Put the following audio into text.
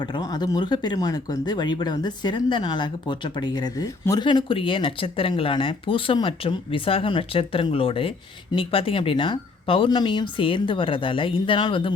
அது முருகப்பெருமானுக்கு வந்து வழிபட வந்து சிறந்த நாளாக போற்றப்படுகிறது. முருகனுக்குரிய நட்சத்திரங்களான பூசம் மற்றும் விசாகம் நட்சத்திரங்களோடு இன்றைக்கி பார்த்திங்க அப்படின்னா பௌர்ணமியும் சேர்ந்து வர்றதால இந்த நாள் வந்து